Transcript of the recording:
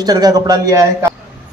का कपड़ा लिया है।